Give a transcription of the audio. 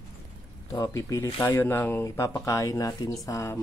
Ito, pipili tayo ng ipapakain natin sa